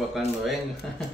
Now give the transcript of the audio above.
Cuando venga.